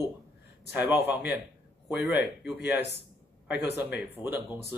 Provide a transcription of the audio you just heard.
财报方面，辉瑞、UPS、埃克森美孚等公司。